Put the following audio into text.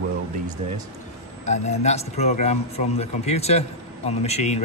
World these days. And then that's the program from the computer on the machine.